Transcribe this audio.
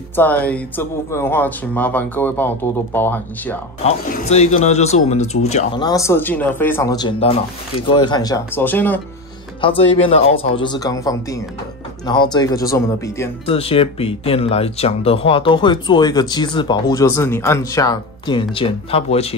在这部分的话，请麻烦各位帮我多多包涵一下。好，这一个呢就是我们的主角，那设计呢非常的简单哦，给各位看一下。首先呢，它这一边的凹槽就是刚放电源的，然后这个就是我们的笔电。这些笔电来讲的话，都会做一个机制保护，就是你按下电源键，它不会启。